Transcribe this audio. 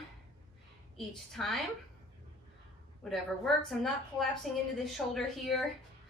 Each time, whatever works. I'm not collapsing into this shoulder here.